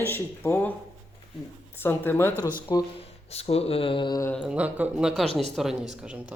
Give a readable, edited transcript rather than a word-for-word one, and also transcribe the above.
По сантиметру на кожній стороні, скажімо так.